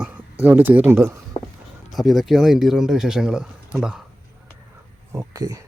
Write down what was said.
ഒക്കെ വണ്ടി ചെയ്തിട്ടുണ്ട്. അപ്പോൾ ഇതൊക്കെയാണ് ഇൻറ്റീരിയറിന്റെ വിശേഷങ്ങൾ കണ്ടോ. ഓക്കെ.